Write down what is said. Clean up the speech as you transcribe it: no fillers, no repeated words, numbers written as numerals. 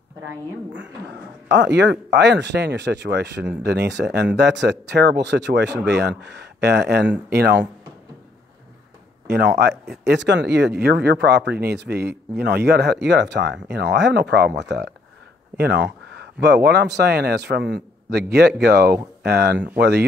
But I am working on it. I understand your situation, Denise, and that's a terrible situation to be in. And you know, it's gonna, your property needs to be, you know, you gotta have time. You know, I have no problem with that, you know. But what I'm saying is from the get-go, and whether you